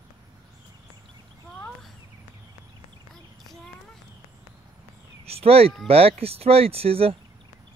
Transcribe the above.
Fall again. Straight, back straight, Caesar.